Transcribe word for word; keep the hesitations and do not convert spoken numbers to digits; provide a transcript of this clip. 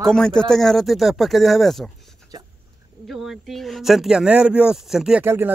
¿Cómo sintió usted en ese ratito después que dio ese beso? Yo sentí una ¿Sentía nervios? ¿Sentía que alguien la